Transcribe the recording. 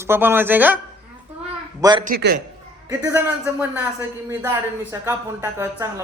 पुष्पा बनवायचंय का? बर, ठीक आहे. किती जणांचं म्हणणं असं की मी दाढी मिशा कापून टाका चांगला.